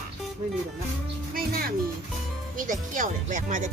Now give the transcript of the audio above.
ไม่มีหรอกนะ ไม่น่ามี มีแต่เขี้ยวเนี่ยแหวกมาจะ